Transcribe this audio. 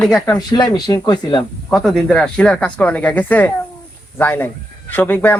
একটা আমি সেলাই মেশিন কইছিলাম কতদিন ধরে সেলাইয়ের কাজ করার গেছে যায় নাই। শফিক ভাই।